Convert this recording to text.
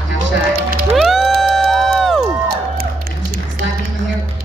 Hashtag. Woo! Now she can slap me in the hair.